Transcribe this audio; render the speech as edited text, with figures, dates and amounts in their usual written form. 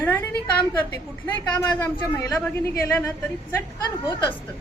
धडाडीने काम करते. कुठलंही काम आज आमच्या महिला भगिनी गेल्या ना तरी चटकन होत असतं.